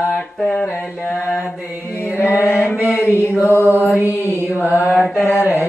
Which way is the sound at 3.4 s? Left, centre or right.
Left.